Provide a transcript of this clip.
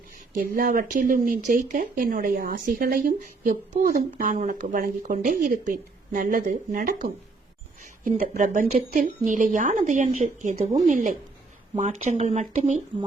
எல்லாவற்றிலும் நீ ஜெயிக்க என்னுடைய ஆசிகளையும் எப்போதும் நான் உனக்கு வழங்கிக் கொண்டே இருப்பேன். நல்லது நடக்கும். இந்த பிரபஞ்சத்தில் நிலையானது என்று எதுவும் இல்லை. மாற்றங்கள் மட்டுமே.